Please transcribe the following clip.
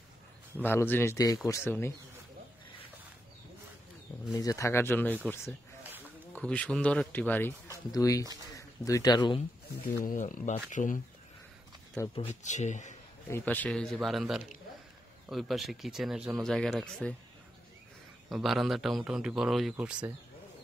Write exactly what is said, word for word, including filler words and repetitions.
ভালো জিনিস দিয়েই করছে উনি, নিজে থাকার জন্যই করছে। খুবই সুন্দর একটি বাড়ি, দুই দুইটা রুম, বাথরুম, তারপর হচ্ছে এই পাশে এই যে বারান্দার ওই পাশে কিচেনের জন্য জায়গা রাখছে। বারান্দাটা মোটামুটি বড়ই করছে।